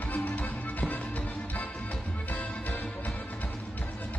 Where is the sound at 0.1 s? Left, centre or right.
Left.